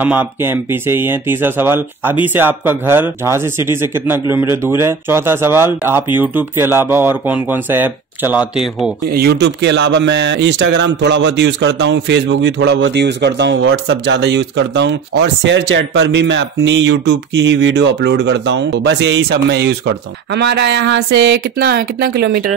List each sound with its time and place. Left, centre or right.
0.0 s speech: centre
9.1 s speech: right